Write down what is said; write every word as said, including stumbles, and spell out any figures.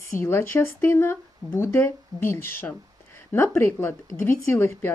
Ціла частина буде більша. Наприклад, дві цілих п'ять.